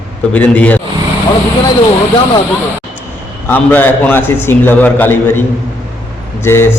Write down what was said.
তো বীরেন দিয়ে আমরা এখন আছি সিমলাগড় কালীবাড়ি, যে।